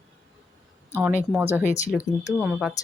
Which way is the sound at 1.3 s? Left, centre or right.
Centre.